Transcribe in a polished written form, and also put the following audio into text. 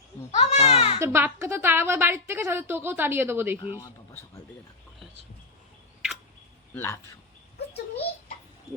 তোর বাপকে তো তাড়াবো বাড়ির থেকে, সাথে তোকেও তাড়িয়ে দেবো দেখিস। আমার বাবা সকাল থেকে রাগ করে আছে। লাভ।